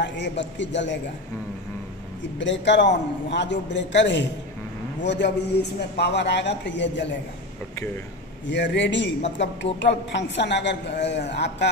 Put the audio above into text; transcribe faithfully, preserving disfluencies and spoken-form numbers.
ये बत्ती जलेगा। हम्म हम्म। ये ब्रेकर ऑन, वहाँ जो ब्रेकर है वो जब ये इसमें पावर आएगा तो ये जलेगा। ओके। ये रेडी मतलब टोटल फंक्शन अगर आपका।